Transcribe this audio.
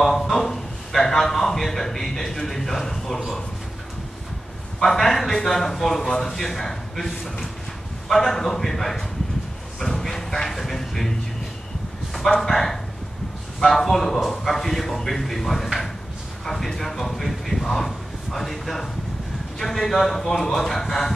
នោះដែលកើតមកមានតែពីរទេគឺ leader និង follower។ ប៉ុន្តែ leader និង follower នឹងជាណាគឺជាមនុស្សប៉ុន្តែមនុស្សមានអីមនុស្សមានតែតែមាន dream ជានិច្ចប៉ុន្តែបើ follower គាត់ព្យាយាមបំពេញ dream ឲ្យអ្នកណាគាត់ព្យាយាមបំពេញ dream ឲ្យ leader។ អញ្ចឹង leader និង follower សហការ។